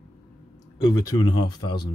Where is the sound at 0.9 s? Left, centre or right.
Centre.